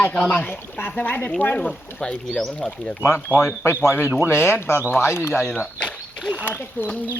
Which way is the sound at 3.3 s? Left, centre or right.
Left.